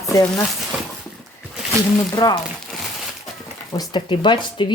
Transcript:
Це в нас фірми Браун. Ось такий, бачите,